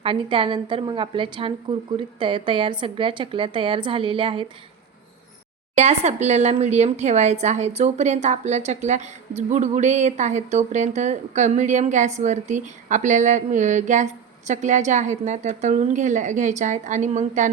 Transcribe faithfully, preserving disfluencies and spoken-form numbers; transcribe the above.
आणि त्यानंतर मग आपल्या छान कुरकुरीत तयार सगळ्या चकल्या तयार झालेल्या आहेत. गॅस आपल्याला मीडियम ठेवायचा आहे. जोपर्यंत आपल्या चकल्या बुडबुडे येत आहेत तोपर्यंत क मीडियम गॅसवरती आपल्याला गॅस चकल्या ज्या आहेत ना त्या तळून घ्यायला घ्यायच्या आहेत आणि मग त्या.